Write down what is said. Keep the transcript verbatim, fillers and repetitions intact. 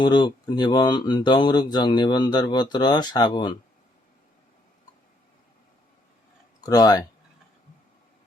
দংরুক জং নিবন্ধনপত্র সাবুন ক্রয়।